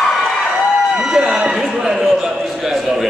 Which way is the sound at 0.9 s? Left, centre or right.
Centre.